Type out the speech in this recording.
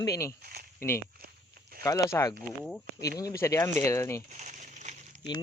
Ambil nih. Ini. Kalau sagu, ininya bisa diambil nih. Ini.